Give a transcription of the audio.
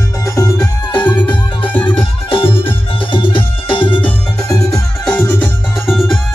(no speech)